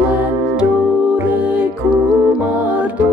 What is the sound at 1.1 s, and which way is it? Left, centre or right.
Music, centre.